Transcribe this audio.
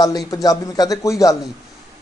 नहीं, पंजाबी में कहते कोई गल नहीं।